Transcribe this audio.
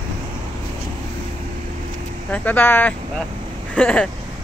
来，拜拜。拜。